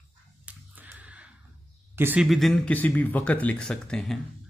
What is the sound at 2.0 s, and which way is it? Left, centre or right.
Speech, centre.